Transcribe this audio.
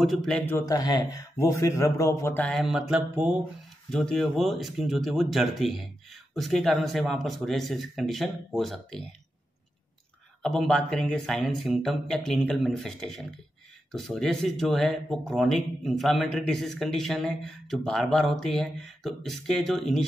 जो प्लेक जो होता है वो फिर रब्ड ऑफ होता है, मतलब वो जो होती है वो स्किन जो होती है वो जड़ती है, उसके कारण से वहाँ पर सोरियासिस कंडीशन हो सकती है। अब हम बात करेंगे sign and symptom या क्लिनिकल मैनिफेस्टेशन की। तो सोरियासिस जो है वो chronic inflammatory disease condition है जो बार बार होती है। तो इसके जो